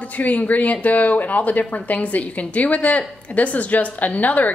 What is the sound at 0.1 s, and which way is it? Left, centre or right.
A woman's voice, left.